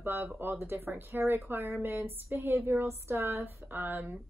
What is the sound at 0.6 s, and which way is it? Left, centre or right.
A woman's voice, right.